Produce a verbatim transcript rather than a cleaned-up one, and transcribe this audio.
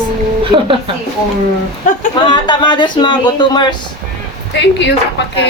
Mga tamados, mga gutomers. Thank you sa paki.